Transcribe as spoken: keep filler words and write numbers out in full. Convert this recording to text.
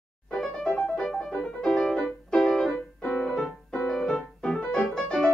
(no speech)